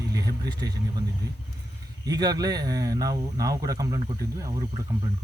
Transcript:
ಇಲ್ಲಿ ಹೆಬ್ರಿ ಸ್ಟೇಷನ್ಗೆ ಬಂದಿದ್ವಿ. ಈಗಾಗಲೇ ನಾವು ಕೂಡ ಕಂಪ್ಲೇಂಟ್ ಕೊಟ್ಟಿದ್ವಿ, ಅವರು ಕೂಡ ಕಂಪ್ಲೇಂಟ್.